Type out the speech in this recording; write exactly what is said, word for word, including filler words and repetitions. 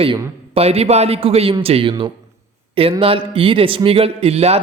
പരിപാലിക്കുകയും ചെയ്യുന്നു. എന്നാൽ ഈ രശ്മികൾ ഇല്ലാതെ.